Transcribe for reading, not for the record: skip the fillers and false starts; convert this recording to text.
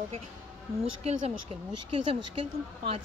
कि मुश्किल से मुश्किल, मुश्किल से मुश्किल तुम 5।